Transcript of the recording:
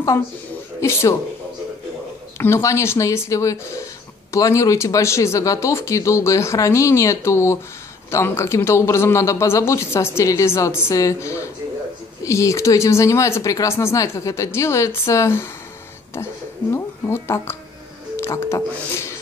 И все. Ну, конечно, если вы планируете большие заготовки и долгое хранение, то там каким-то образом надо позаботиться о стерилизации. И кто этим занимается, прекрасно знает, как это делается. Да. Ну, вот так как-то.